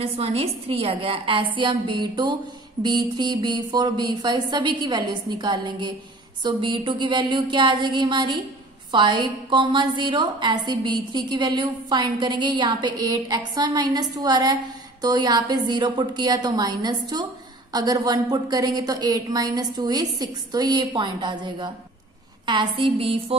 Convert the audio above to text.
1 is 3 आ गया। ऐसे हम B2, B3, B4, B5 सभी की वैल्यूज निकाल लेंगे। सो B2 की वैल्यू क्या आ जाएगी हमारी 5, 0। ऐसी B3 की वैल्यू फाइंड करेंगे, यहाँ पे 8 x1 minus 2 आ रहा है तो यहाँ पे 0 पुट किया तो -2, अगर 1 पुट करेंगे तो 8 minus 2 is 6, तो ये पॉइंट आ जाएगा। ऐसी B4।